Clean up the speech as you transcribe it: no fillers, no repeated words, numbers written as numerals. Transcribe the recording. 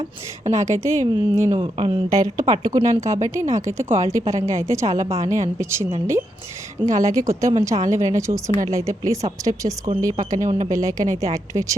నాకైతే నేను డైరెక్ట్ పట్టుకున్నాను కాబట్టి నాకైతే క్వాలిటీ పరంగా అయితే చాలా బాగానే అనిపించిందండి. ఇంకా అలాగే కొత్తగా మన ఛానల్ ఎవరైనా చూస్తున్నట్లయితే ప్లీజ్ సబ్స్క్రైబ్ చేసుకోండి. పక్కనే ఉన్న బెల్ ఐకాన్ అయితే యాక్టివేట్.